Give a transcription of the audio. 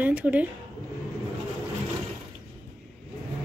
हैं थोड़े।